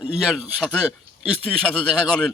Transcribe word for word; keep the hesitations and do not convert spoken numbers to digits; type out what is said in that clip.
ইয়ের সাথে, স্ত্রীর সাথে দেখা করেন।